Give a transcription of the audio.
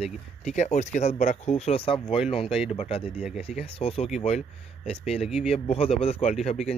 जाएगी, ठीक है। और इसके साथ बड़ा खूबसूरत सा वॉयल लॉन का ये दुपट्टा दे दिया गया, ठीक है। 100-100 की वॉयल इस पर लगी हुई है, बहुत ज़बरदस्त क्वालिटी फैब्रिक है।